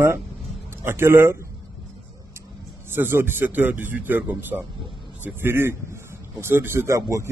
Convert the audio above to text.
À quelle heure? 16h, 17h, 18h comme ça. C'est férié. Donc 16h, 17h à Bouaké.